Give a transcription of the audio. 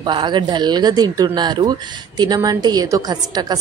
బాగా డల్గా తింటున్నారు. తినమంటే ఏదో.